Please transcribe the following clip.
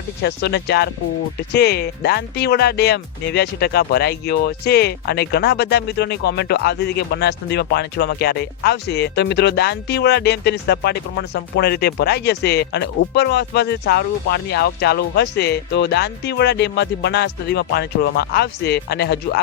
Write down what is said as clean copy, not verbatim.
604 ફૂટ છે. દાંતીવાડા ડેમ 89% ભરાઈ ગયો છે. અને ઘણા બધા મિત્રોની કોમેન્ટો આવતી હતી કે બનાસ નદીમાં પાણી છોડવામાં ક્યારે આવશે? તો મિત્રો, દાંતીવાડા ડેમ તેની સપાટી પ્રમાણે સંપૂર્ણ રીતે ભરાઈ જશે અને ઉપરવાસમાં સારું પાણીની આવક ચાલુ હશે તો દાંતીવાડા ડેમમાંથી બનાસ નદીમાં પાણી છોડવામાં આવશે. અને હજુ.